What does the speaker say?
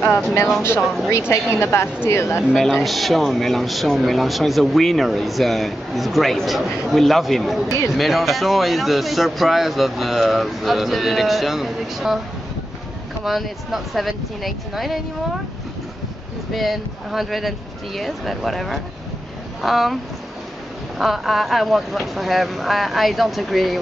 Of Mélenchon retaking the Bastille last Sunday. Mélenchon is a winner. He's great. We love him. Mélenchon is the surprise of the election. Come on, it's not 1789 anymore. It's been 150 years, but whatever. I won't vote for him. I don't agree.